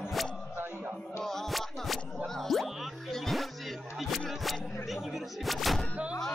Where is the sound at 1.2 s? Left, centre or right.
Centre.